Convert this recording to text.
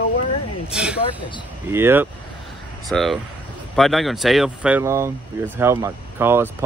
Nowhere and in total darkness. Yep. So probably not gonna stay here for very long because how my car is.